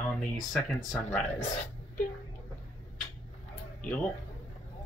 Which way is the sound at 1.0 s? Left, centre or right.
Left.